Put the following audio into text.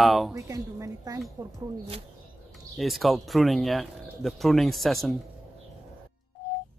Wow. We can do many times for pruning. It's called pruning, yeah. The pruning session.